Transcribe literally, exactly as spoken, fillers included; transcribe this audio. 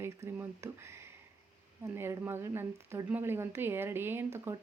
Ice cream ಅಂತೂ. ನನ್ನ ಎರಡು ಮಗಳು, ನನ್ನ ದೊಡ್ಡ ಮಗಳಿಗಂತೂ ಎರಡು ಏನು ಕೊಟ್ಟರು.